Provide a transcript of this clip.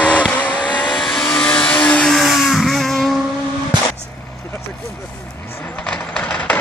La seconda.